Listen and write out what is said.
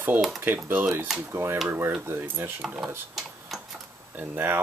Full capabilities of going everywhere the ignition does. And now